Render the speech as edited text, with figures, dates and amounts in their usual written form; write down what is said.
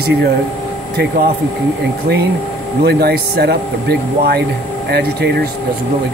Easy to take off and clean. Really nice setup. They're big, wide agitators. Does a really